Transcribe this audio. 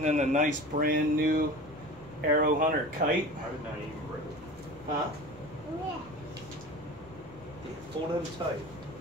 And a nice brand new Aerohunter kite. How did Naeem break it? Huh? Yeah. Yeah, fold them tight.